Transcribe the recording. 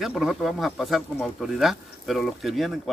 Tiempo nosotros vamos a pasar como autoridad, pero los que vienen.